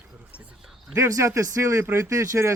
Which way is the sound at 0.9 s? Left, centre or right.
Right.